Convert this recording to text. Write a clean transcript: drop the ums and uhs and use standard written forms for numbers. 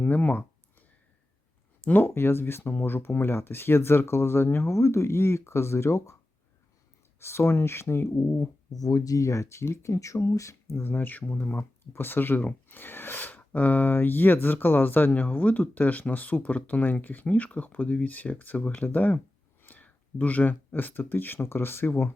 Нема. Ну, я, звісно, можу помилятись. Є дзеркало заднього виду і козирьок сонячний у водія. Тільки чомусь, не знаю, чому нема у пасажиру. Є дзеркала заднього виду теж на супер тоненьких ніжках. Подивіться, як це виглядає. Дуже естетично, красиво.